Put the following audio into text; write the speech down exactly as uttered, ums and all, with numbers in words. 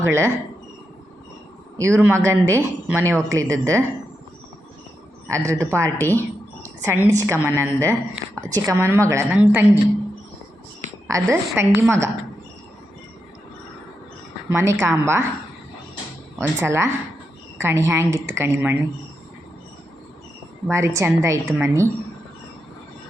ಮಗಳು. ಇವ್ರ ಮಗಂದೇ ಮನೆ ಒಕ್ಲಿದ್ದದ್ದು, ಅದ್ರದ್ದು ಪಾರ್ಟಿ. ಸಣ್ಣ ಚಿಕ್ಕಮ್ಮ ನಂದು, ಚಿಕ್ಕಮ್ಮನ ಮಗಳ ನಂಗೆ ತಂಗಿ, ಅದು ತಂಗಿ ಮಗ. ಮನೆ ಕಾಂಬ ಒಂದ್ಸಲ ಕಣಿ ಹ್ಯಾಂಗಿತ್ತು ಕಣಿ ಮಣಿ, ಭಾರಿ ಚಂದ ಇತ್ತು ಮನೆ.